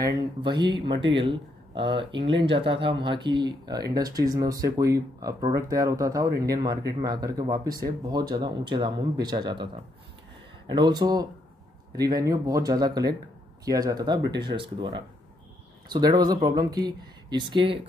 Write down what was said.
And वही material England जाता था, वहाँ की इंडस्ट्रीज़ में उससे कोई प्रोडक्ट तैयार होता था और इंडियन मार्केट में आकर के वापस से बहुत ज़्यादा ऊंचे दामों में बेचा जाता था। And also revenue बहुत ज़्यादा कलेक्ट किया जाता था ब्रिटिशर्स के द्वारा। So that was the problem कि इसके